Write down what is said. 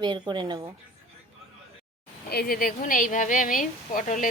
বের করে নেব। এই যে দেখুন, এইভাবে আমি পটলের।